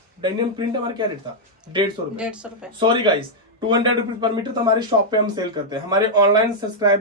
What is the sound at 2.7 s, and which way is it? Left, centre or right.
Speech, centre.